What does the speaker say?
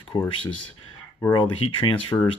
Of course, is where all the heat transfer is.